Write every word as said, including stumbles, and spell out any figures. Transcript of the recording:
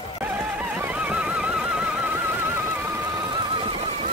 (no speech)